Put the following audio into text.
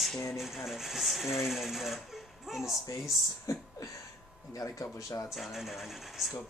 Standing, kind of just staring into space. I got a couple shots on him, and I scoped.